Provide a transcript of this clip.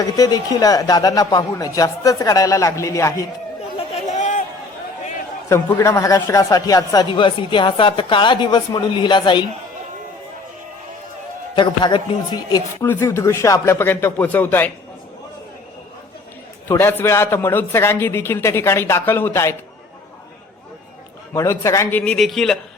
ते देखील दादांना पाहून जास्तच रडायला लागलेली आहेत. संपूर्ण महाराष्ट्रासाठी आजचा दिवस इतिहासात काळा दिवस म्हणून लिहिला जाईल. तर भारत न्यूज ही एक्सक्लुझिव्ह दृश्य आपल्यापर्यंत पोहोचवत आहे. थोड्याच वेळात मनोज जरांगे देखील त्या ठिकाणी दाखल होत आहेत. मनोज जरांगेंनी देखील.